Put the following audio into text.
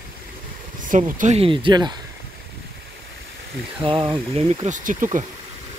Събота и неделя. Иха, големи красоти тука.